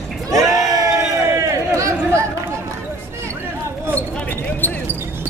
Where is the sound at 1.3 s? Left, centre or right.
Right.